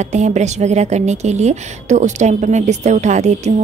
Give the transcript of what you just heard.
आते हैं ब्रश वगैरह करने के लिए, तो उस टाइम पर मैं बिस्तर उठा देती हूँ।